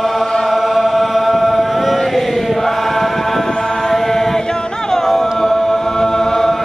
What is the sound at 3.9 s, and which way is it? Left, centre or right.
A capella, centre.